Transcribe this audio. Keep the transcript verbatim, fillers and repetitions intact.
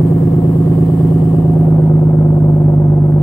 (no speech)